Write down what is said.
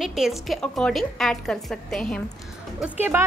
Test के according add कर सकते हैं। उसके बाद।